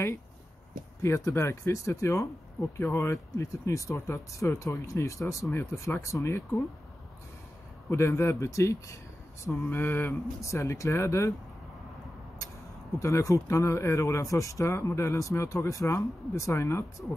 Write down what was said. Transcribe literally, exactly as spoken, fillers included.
Hej, Peter Bergqvist heter jag och jag har ett litet nystartat företag i Knivsta som heter Flaxon Eco. Och det är en webbutik som eh, säljer kläder. Och den här skjortan är då den första modellen som jag har tagit fram, designat. Och